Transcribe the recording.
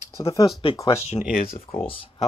So the first big question is, of course, how